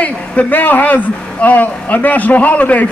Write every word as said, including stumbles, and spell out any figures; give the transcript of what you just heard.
That now has uh, a national holiday.